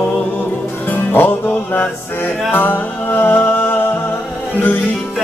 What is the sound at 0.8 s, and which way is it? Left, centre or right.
Music, left.